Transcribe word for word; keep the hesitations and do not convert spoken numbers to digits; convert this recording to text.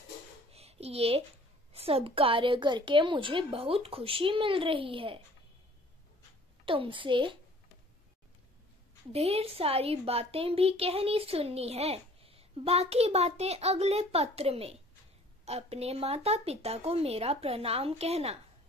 ये सब कार्य करके मुझे बहुत खुशी मिल रही है। तुमसे ढेर सारी बातें भी कहनी सुननी है। बाकी बातें अगले पत्र में। अपने माता पिता को मेरा प्रणाम कहना।